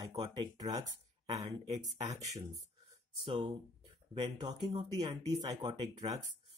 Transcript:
Psychotic drugs and its actions. So when talking of the antipsychotic drugs,